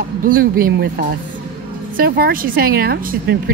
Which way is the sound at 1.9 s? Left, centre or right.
Right.